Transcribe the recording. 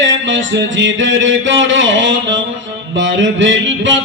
মসজিদের গড়ন, মার্বেল।